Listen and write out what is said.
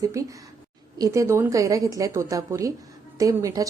Recipe. इथे 2 कैऱ्या घेतल्या तोतापुरी, ते मिठाच्या.